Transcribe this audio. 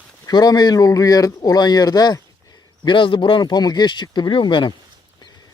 Çora meyilli olduğu yer olan yerde biraz da buranın pamuğu geç çıktı biliyor musun benim?